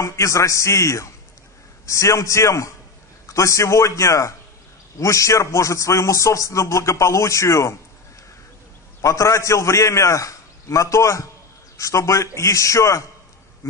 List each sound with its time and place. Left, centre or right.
0.0 s a man's voice: left
9.0 s a man's voice: left